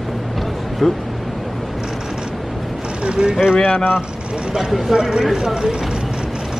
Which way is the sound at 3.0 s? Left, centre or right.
Right.